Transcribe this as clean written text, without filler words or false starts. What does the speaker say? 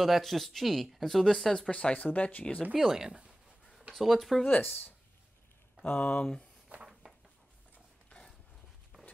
So that's just G. And so this says precisely that G is abelian. So let's prove this. To